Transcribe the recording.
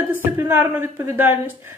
Дисциплінарну відповідальність.